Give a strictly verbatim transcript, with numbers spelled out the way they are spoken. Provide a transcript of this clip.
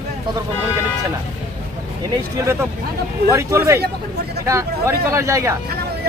সতর্ক ভূমিকা নিচ্ছে না। এনএইচ টুয়েলভে তো লরি চলবেই, এটা লরি চলার জায়গা।